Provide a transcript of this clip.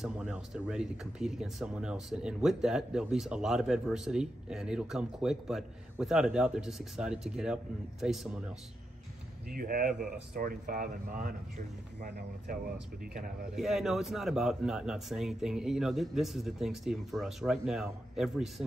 Someone else. They're ready to compete against someone else. And with that, there'll be a lot of adversity, and it'll come quick, but without a doubt, they're just excited to get up and face someone else. Do you have a starting five in mind? I'm sure you might not want to tell us, but do you kind of have an idea? Yeah, no, it's not about not saying anything. You know, this is the thing, Stephen, for us right now, every single